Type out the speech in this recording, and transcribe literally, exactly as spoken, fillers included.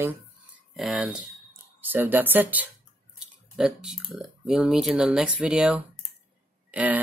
And so that's it. Let we'll meet in the next video. And.